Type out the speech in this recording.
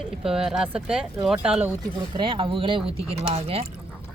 இப்போ ரசத்தை லோட்டாவில் ஊற்றி கொடுக்குறேன், அவங்களே ஊற்றிக்கிடுவாங்க.